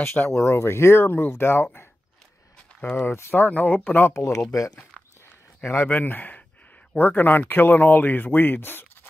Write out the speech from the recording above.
That were over here moved out. It's starting to open up a little bit. And I've been working on killing all these weeds.